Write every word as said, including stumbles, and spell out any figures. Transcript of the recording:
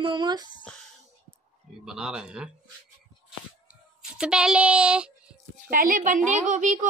मोमोज ये बना रहे हैं। सबसे पहले पहले बंदे गोभी को।